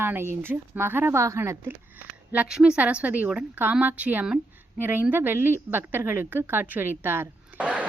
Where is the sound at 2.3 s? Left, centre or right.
Right.